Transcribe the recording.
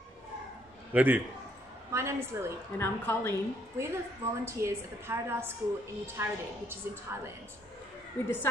Ready. My name is Lily. And I'm Colleen. We're the volunteers at the Paradise School in Uttaradit, which is in Thailand. We decided